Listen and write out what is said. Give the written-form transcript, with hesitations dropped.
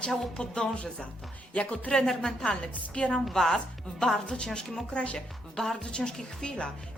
Ciało podąży za to. Jako trener mentalny wspieram Was w bardzo ciężkim okresie, w bardzo ciężkich chwilach.